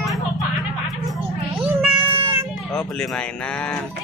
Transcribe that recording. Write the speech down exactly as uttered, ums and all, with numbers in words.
Mainan. Oh, beli mainan.